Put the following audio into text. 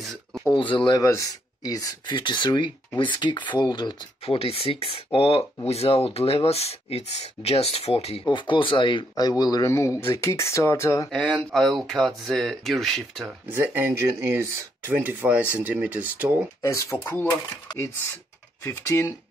All the levers is 53, with kick folded 46, or without levers it's just 40. Of course I will remove the Kickstarter and I'll cut the gear shifter. The engine is 25 centimeters tall. As for cooler, it's 15.